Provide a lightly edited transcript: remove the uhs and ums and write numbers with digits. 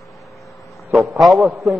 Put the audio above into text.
So power